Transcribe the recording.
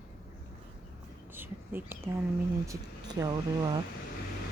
Şurada iki tane minicik yavru var.